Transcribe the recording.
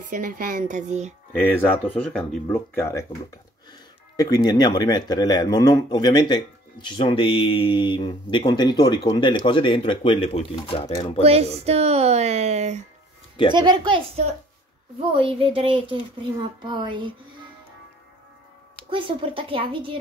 Versione fantasy. Esatto, sto cercando di bloccare, ecco, bloccato. E quindi andiamo a rimettere l'elmo. Non, ovviamente ci sono dei contenitori con delle cose dentro e quelle puoi utilizzare, non puoi andare oltre. Questo è... Se Chi è questo? Per questo voi vedrete prima o poi. Questo portachiavi di